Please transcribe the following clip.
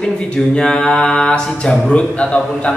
Videonya si Jamrud ataupun Chan.